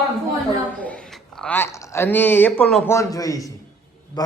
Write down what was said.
Phone આપો. અને એપલનો phone જોઈએ છે.